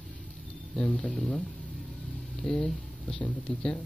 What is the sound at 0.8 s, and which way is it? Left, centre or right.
Speech, left.